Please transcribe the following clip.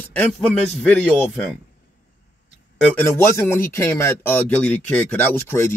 Infamous video of him. And it wasn't when he came at Gillie the Kid, because that was crazy.